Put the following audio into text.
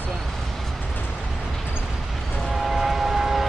(no speech)